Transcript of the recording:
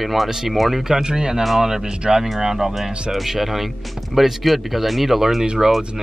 And want to see more new country, and then I'll end up just driving around all day instead of shed hunting. But it's good because I need to learn these roads and